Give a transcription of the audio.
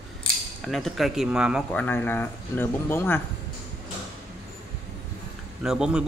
Anh em thích cây kìm máu cọ này là N44 ha, N44.